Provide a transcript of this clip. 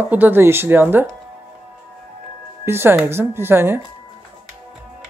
Burada da yeşil yandı. Bir saniye kızım, bir saniye.